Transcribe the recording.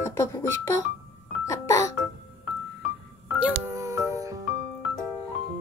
아빠 보고 싶어? 아빠! 안녕.